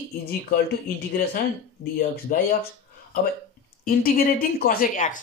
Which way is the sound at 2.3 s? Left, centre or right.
Left.